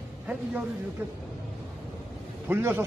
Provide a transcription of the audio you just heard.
헤드기어를 이렇게 돌려서.